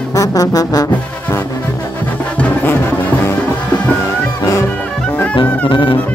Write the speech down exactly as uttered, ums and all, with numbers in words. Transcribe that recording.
(no speech)